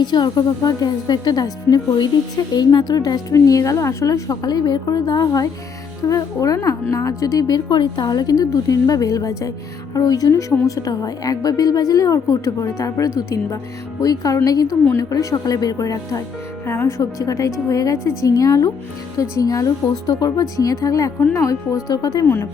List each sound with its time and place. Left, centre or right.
0.0 s a woman's voice: left
16.6 s speech: left
17.0 s a woman's voice: left